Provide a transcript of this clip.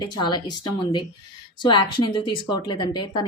చాలా ఇష్టం ఉంది. సో యాక్షన్ ఎందుకు తీసుకోవట్లేదంటే తను.